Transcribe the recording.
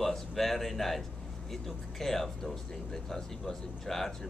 Was very nice. He took care of those things because he was in charge.